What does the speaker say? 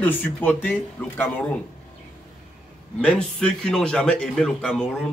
De supporter le Cameroun. Même ceux qui n'ont jamais aimé le Cameroun.